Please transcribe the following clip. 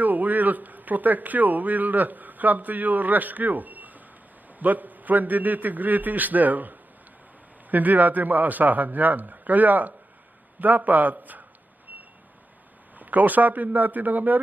We'll protect you, we'll come to your rescue. But when the nitty-gritty is there, hindi natin maasahan yan. Kaya dapat kausapin natin ang Amerika.